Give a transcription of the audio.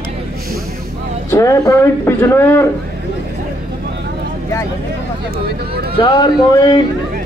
6 point Bijnor, 4 point.